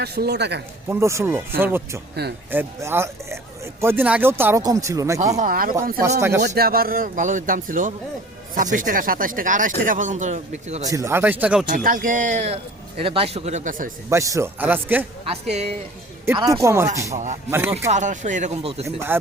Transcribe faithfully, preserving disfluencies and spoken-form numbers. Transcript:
ষোলো টাকা। পনেরো ষোলো সর্বোচ্চ। হ্যাঁ। এ, আ- এ, কয়দিন আগেও তো আরো কম ছিল নাকি? হ্যাঁ হ্যাঁ, আরো কম ছিল। পাঁচ টাকা মধ্যে আবার ভালো দাম ছিল, ছাব্বিশ টাকা, সাতাশ টাকা, আড়াইশ টাকা পর্যন্ত বিক্রি করা ছিল, আঠাইশ টাকাও ছিল। কালকে এটা বাইশশো করে বেচা হয়েছে। বাইশশো। আর আজকে? আজকে একটু কম আর কি। মানে ষোলোশো আঠারোশো এরকম বলতেছে।